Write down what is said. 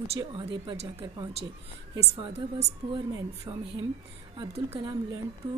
ऊंचे ओहदे पर जाकर पहुंचे। His father was poor man. From him Abdul Kalam learn to